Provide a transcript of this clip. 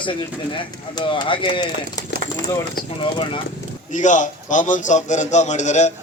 ನೀಡ್ತೇನೆ. ಅದು ಹಾಗೆ ಮುಂದುವರಿಸ್ಕೊಂಡು ಹೋಗೋಣ. ಈಗ ಕಾಮನ್ ಸಾಫ್ಟ್ವೇರ್ ಅಂತ ಮಾಡಿದ್ದಾರೆ.